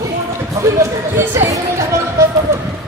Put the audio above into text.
傾斜えぐかった。